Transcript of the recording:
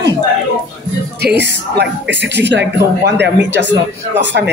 Tastes like exactly like the one that I made just now last time.